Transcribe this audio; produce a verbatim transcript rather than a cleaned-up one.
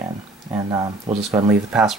And um, we'll just go ahead and leave the password.